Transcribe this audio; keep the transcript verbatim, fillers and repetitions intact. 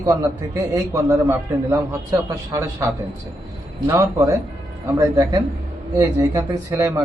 Corner থেকে এই কর্নারের মাপটি নিলাম হচ্ছে আপনার সাড়ে সাত ইঞ্চি। নেওয়ার পরে আমরা এই দেখেন, এই যে এখান থেকে সেলাই।